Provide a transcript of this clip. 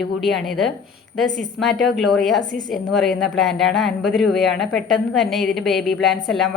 കൂടിയാണിത്. ഇത് സിസ്മാറ്റോ ഗ്ലോറിയാസിസ് എന്ന് പറയുന്ന പ്ലാന്റാണ്. 50 രൂപയാണ്. പെട്ടെന്ന് തന്നെ ഇതിന് ബേബി പ്ലാന്റ്സ് എല്ലാം.